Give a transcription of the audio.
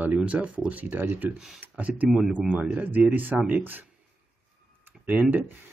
Valueun isaa false ta'a jechuudha. Asitti immoo inni kun maal jedha? There is some x and.